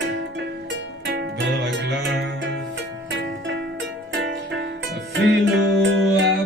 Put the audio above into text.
ברגליו, אפילו.